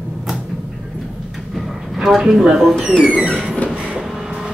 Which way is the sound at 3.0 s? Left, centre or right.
Right.